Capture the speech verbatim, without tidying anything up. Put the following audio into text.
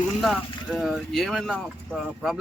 ఉన్న ఆ, ఏమైనా ప్రాబ్లం.